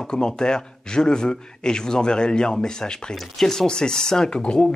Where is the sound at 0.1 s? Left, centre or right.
Centre.